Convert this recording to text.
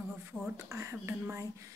Fourth, I have done my